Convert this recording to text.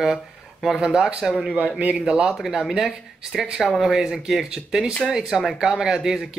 Maar vandaag zijn we nu wat meer in de latere namiddag. Straks gaan we nog eens een keertje tennissen. Ik zal mijn camera deze keer